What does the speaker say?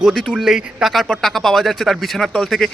গদি তুললেই টাকার পর টাকা পাওয়া যাচ্ছে তার বিছানার তল থেকে।